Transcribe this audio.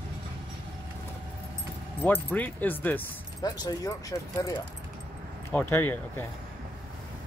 What breed is this? That's a Yorkshire Terrier. Oh, terrier, okay.